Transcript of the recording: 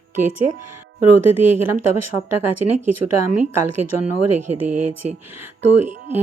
কেচে রোদে দিয়ে গেলাম। তবে সবটা কাচিনি, কিছুটা আমি কালকের জন্যও রেখে দিয়েছি। তো।